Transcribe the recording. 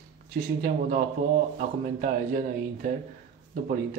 Ci sentiamo dopo a commentare Genoa Inter, dopo l'Inter.